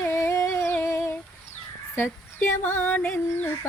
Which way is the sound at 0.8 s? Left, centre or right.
Left.